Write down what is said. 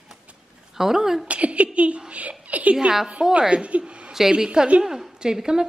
Hold on. You have 4. JB, come on. JB, come up.